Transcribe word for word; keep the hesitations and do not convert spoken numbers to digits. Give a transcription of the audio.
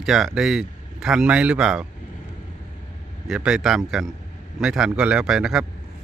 จะได้ทันไหมหรือเปล่า เดี๋ยวไปตามกัน ไม่ทันก็แล้วไปนะครับ